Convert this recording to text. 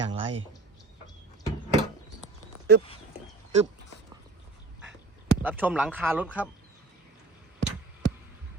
อย่างไร อึบ อึบ รับชมหลังคารถครับ